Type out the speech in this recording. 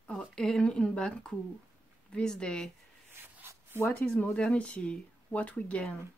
And in Baku, this day, what is modernity? What we gain?